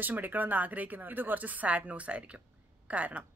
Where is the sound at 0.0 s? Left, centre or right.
Right.